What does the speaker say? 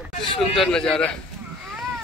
सुंदर नज़ारा।